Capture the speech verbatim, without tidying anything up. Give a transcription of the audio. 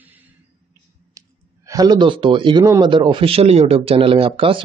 Hello दोस्तों, IGNOU mother official YouTube channel में आपका।